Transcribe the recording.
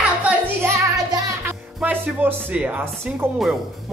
Rapaziada! Mas se você, assim como eu,